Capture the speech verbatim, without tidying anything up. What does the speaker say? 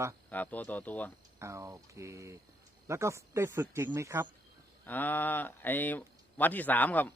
ครับตัวต่อตัว อ่าโอเค แล้วก็ได้ฝึกจริงไหมครับ อ่าไอ้วันที่สามครับ